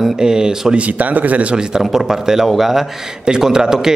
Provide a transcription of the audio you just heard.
Solicitando, que se le solicitaron por parte de la abogada, el contrato que